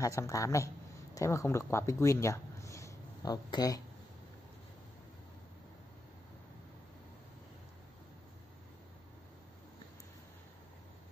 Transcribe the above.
208 này. Thế mà không được quả big win nhỉ. Ok.